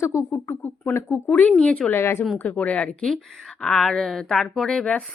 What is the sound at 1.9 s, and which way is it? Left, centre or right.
Speech, left.